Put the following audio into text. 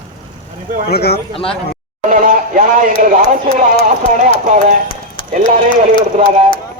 வணக்கம். ஏன்னா எங்களுக்கு அரசியல் ஆசானே அப்பாதான், எல்லாரையும் வலியுறுத்துறாங்க.